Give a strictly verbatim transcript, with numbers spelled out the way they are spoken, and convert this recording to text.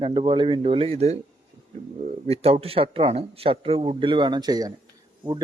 രണ്ട് പാളി വിൻഡോയിൽ ഇത് വിത്തൗട്ട് ഷട്ടറാണ്. ഷട്ടർ വുഡിൽ വേണം ചെയ്യാൻ. വുഡിൽ.